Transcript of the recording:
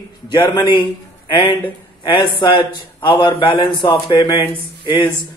Germany, and as such our balance of payments is